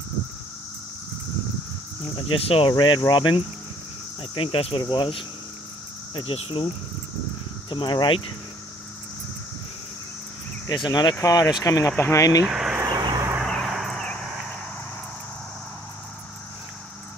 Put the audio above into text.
I just saw a red robin. I think that's what it was. That just flew to my right. There's another car that's coming up behind me.